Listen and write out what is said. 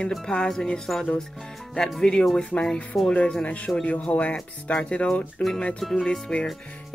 In the past, when you saw that video with my folders and I showed you how I started out doing my to-do list, where